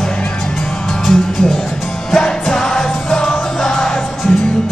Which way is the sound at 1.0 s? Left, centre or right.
Centre.